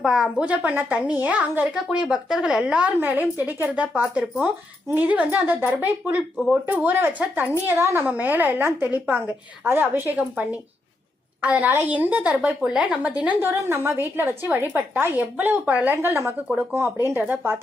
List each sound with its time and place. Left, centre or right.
0.0 s a woman's voice: centre
0.4 s a woman's voice: centre
13.4 s a woman's voice: right